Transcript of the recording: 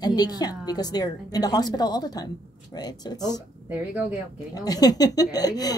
And they can't because they're in the hospital all the time, right? So it's Oh, there you go, Gail. Getting emotional. Getting emotional.